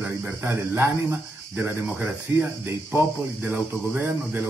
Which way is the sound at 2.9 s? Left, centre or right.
Right.